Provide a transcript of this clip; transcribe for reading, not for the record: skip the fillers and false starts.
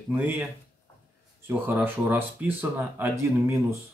Цветные. Все хорошо расписано. Один минус.